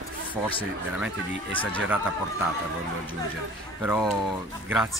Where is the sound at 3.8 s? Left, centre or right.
Centre.